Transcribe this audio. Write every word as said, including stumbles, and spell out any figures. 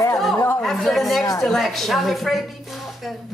No, After the next election. I'm afraid people not then.